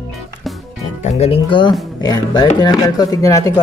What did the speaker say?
Ayan, tanggalin ko. Ayan, balik tinanggal ko. Tignan natin kung